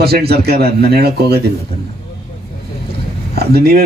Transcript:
ಸರ್ಕಾರ ನಾನು ಹೇಳಕ್ ಹೋಗೋದಿಲ್ಲ ಅದನ್ನು. ಅದು ನೀವೇ.